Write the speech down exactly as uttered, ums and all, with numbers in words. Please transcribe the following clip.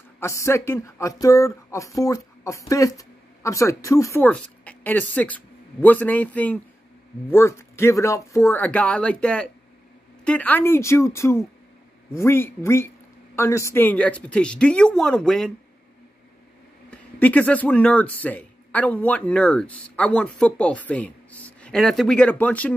a second, a third, a fourth, a fifth, I'm sorry, two fourths and a sixth wasn't anything worth giving up for a guy like that, then I need you to re, re understand your expectations. Do you want to win? Because that's what nerds say. I don't want nerds. I want football fans. And I think we got a bunch of